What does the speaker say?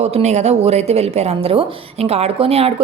అవుతున్నాయి కదా, ఊరైతే వెళ్ళిపోయారు అందరూ. ఇంకా ఆడుకొని ఆడుకొని.